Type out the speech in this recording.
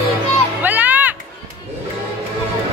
Wala!